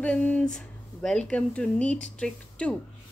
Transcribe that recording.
Students, welcome to NEET Trick 2.